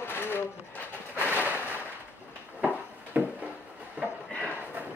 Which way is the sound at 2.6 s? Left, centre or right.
Right.